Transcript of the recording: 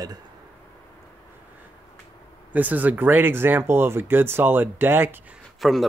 This is a great example of a good solid deck from the